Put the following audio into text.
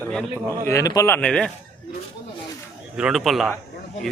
ఇది ఎన్ని పళ్ళు అన్న? ఇది రెండు పళ్ళ. ఇది.